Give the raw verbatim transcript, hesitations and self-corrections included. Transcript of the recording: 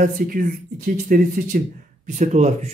sekiz yüz iki X serisi için bir set olarak.